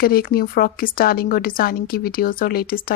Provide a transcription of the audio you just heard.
कर एक new frock की स्टाइलिंग और डिज़ाइनिंग की वीडियोस और लेटेस्ट।